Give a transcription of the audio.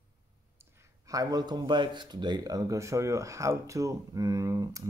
Hi, welcome back. Today I'm going to show you how to